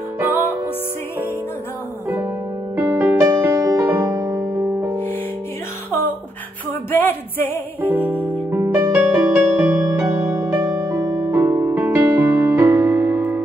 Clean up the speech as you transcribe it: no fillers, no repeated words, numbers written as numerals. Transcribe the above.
All will sing along in hope for a better day.